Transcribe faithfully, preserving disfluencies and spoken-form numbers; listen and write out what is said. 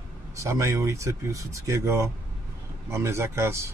Samej ulicy Piłsudskiego mamy zakaz.